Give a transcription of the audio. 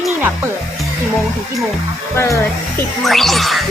นี่เนี่ยเปิดกี่โมงถึงกี่โมงคะ เปิด 10 โมงปิด3